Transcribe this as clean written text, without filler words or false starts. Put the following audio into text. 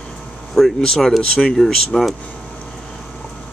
Right inside his fingers, not.